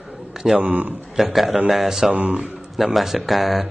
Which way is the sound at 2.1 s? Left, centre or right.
Right.